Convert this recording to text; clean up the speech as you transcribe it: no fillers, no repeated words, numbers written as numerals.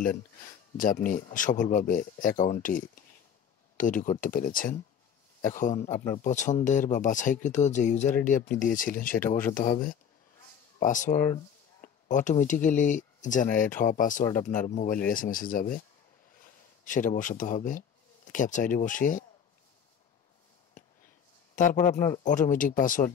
যে আপনি সফলভাবে অ্যাকাউন্টটি তৈরি করতে পেরেছেন। এখন আপনার পছন্দের বা বাছাইকৃত যে ইউজার আইডি আপনি দিয়েছিলেন সেটা বসাতে হবে। Password automatically generate হওয়া পাসওয়ার্ড আপনার মোবাইলের এসএমএসে যাবে, সেটা বসাতে হবে। ক্যাপচা আইডি বসিয়ে তারপর আপনার অটোমেটিক পাসওয়ার্ড।